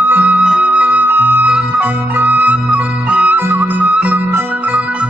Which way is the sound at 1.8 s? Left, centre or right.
Right.